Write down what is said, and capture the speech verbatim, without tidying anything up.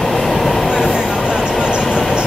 各位旅客，这摆进站的。